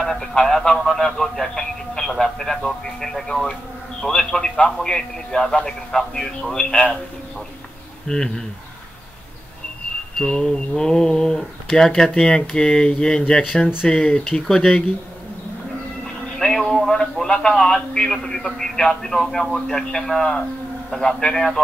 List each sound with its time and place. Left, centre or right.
0.0 s a sound: centre
0.7 s a man's voice: centre
8.1 s a man's voice: centre
10.1 s a man's voice: centre
16.3 s a man's voice: centre